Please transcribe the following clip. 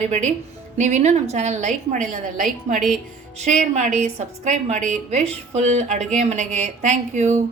ಮರಿಬೇಡಿ. ನೀವಿನ್ನೂ ನಮ್ಮ ಚಾನಲ್ ಲೈಕ್ ಮಾಡಿಲ್ಲ ಅಂದರೆ ಲೈಕ್ ಮಾಡಿ, ಶೇರ್ ಮಾಡಿ, ಸಬ್ಸ್ಕ್ರೈಬ್ ಮಾಡಿ. ವಿಶ್ ಫುಲ್ ಅಡುಗೆ ಮನೆಗೆ. Thank you.